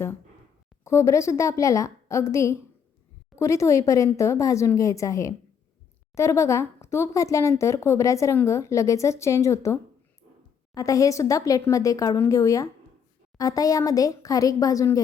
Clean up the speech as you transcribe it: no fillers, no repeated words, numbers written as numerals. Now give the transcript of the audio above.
खोबरंसुद्धा आपल्याला अगदी कुरकुरीत होईपर्यंत भाजून घ्यायचं आहे. तर बघा, तूप घातल्यानंतर खोबऱ्याचा रंग लगेचच चेंज होतो. आता हे सुद्धा प्लेटमध्ये काढून घेऊया. आता यामध्ये खारीक भाजून घ्यायची.